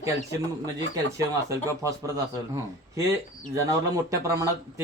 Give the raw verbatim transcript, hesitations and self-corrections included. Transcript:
Calcium म्हणजे calcium असेल किंवा फॉस्फरस असेल, हं. हे जनावरला मोठ्या प्रमाणात ते.